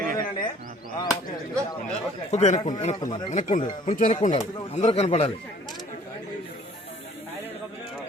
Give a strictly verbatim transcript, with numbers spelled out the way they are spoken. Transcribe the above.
కొద్దిగా వెనక్కుండు, వెనక్కుండు, వెనక్కుండు, కొంచెం వెనక్కు ఉండాలి, అందరూ కనపడాలి.